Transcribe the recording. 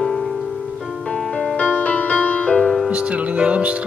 Mr. Louis Armstrong.